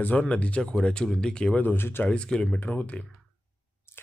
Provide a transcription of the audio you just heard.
Amazon नदीच्या खोऱ्याची रुंदी केवळ 240 किलोमीटर होते.